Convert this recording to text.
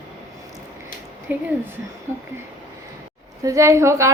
ঠিক আছে, ওকে। তো যাই হোক।